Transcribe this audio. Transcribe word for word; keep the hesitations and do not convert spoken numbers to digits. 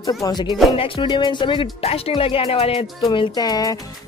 तक पहुंच सके, क्योंकि नेक्स्ट वीडियो में इन सभी की टेस्टिंग लेके आने वाले हैं। तो मिलते हैं।